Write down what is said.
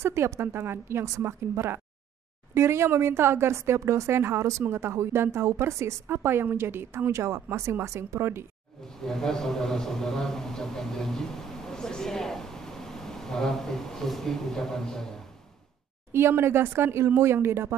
Setiap tantangan yang semakin berat. Dirinya meminta agar setiap dosen harus mengetahui dan tahu persis apa yang menjadi tanggung jawab masing-masing prodi. Bersediakah saudara-saudara mengucapkan janji? Bersedia. Harap ikuti ucapan saya. Ia menegaskan ilmu yang didapat.